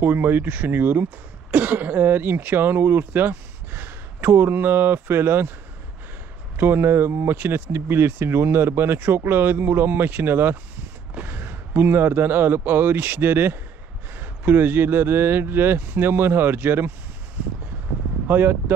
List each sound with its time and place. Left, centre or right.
0.0 s speech: right
6.5 s speech: right
18.2 s speech: right